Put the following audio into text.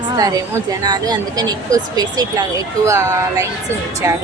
వస్తారేమో జనాలు, అందుకని ఎక్కువ స్పేస్ ఇట్లా ఎక్కువ లైన్స్ ఉంచారు.